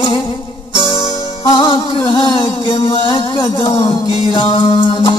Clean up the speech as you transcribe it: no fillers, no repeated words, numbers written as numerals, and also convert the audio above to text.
आंख है कि मैं कदों की रानी।